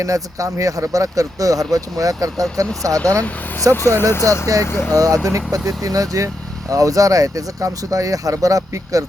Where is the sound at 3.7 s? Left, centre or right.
Left.